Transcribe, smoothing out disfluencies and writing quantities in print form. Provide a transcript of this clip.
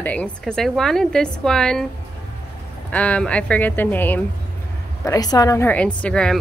Because I wanted this one. I forget the name, but I saw it on her Instagram.